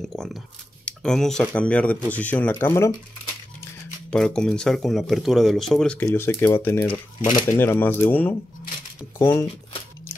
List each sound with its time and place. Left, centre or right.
0.1 s speech: centre
4.1 s speech: centre